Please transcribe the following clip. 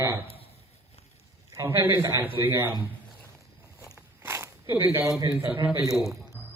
ทำให้ไม่สะอาดสวยงาม เพื่อเป็นการบำเพ็ญสาธารณประโยชน์